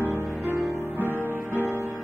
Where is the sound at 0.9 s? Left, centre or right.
Right.